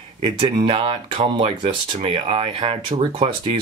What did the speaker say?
It did not come like this to me. I had to request these.